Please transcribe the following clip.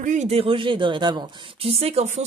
Plus y déroger dorénavant. Tu sais qu'en